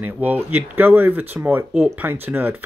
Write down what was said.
Well, you'd go over to my Orc Painter Nerd.